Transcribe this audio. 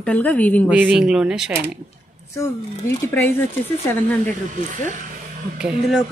Total గా weaving. Weaving లోనే shining. So వీటి ప్రైస్ వచ్చేసి 700 రూపీస్. ఇందులో.